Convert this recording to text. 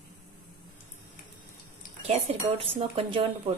Kesari powder சும்மா கொஞ்சோண்டு போட்டு.